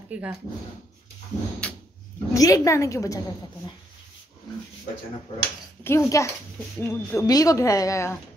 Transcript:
ये एक दाना क्यों बचा कर रखा तूने? बचाना पड़ा। क्यों, क्या बिल को खिलाएगा?